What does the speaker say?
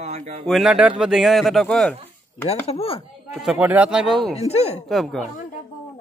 वो इतना डर तो देंगे था टक्कर। तो चकवा रात नहीं बाबू। इनसे? तब का।